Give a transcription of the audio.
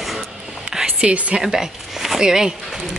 I see a sandbag. Look at me.